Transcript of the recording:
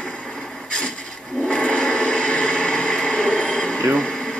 You.